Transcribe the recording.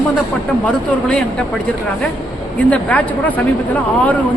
சம்மந்தப்பட்ட மருத்துவர்களையும் என்கிட்ட படிச்சிருக்கிறாங்க. இந்த பேட்ச் கூட சமீபத்தில் 6 வந்து.